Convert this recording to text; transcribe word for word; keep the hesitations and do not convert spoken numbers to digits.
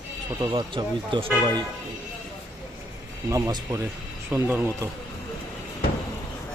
ছোট বাচ্চা, বৃদ্ধ সবাই নামাজ পড়ে সুন্দর মতো।